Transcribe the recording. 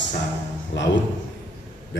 Pasang laut.